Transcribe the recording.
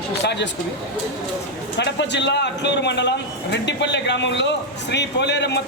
Start చేసుకుంది. కడప జిల్లా అట్లూరు మండలం రెడ్డిపల్లె గ్రామంలో శ్రీ పోలేరమ్మ.